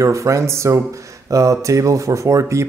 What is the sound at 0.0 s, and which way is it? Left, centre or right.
A man's voice, right.